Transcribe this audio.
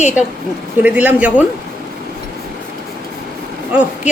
এটা তুলে দিলাম যখন। ও কি।